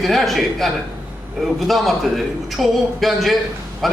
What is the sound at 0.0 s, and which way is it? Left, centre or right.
A man's voice, centre.